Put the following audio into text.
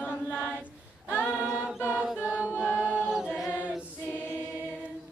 Light above the world and sin.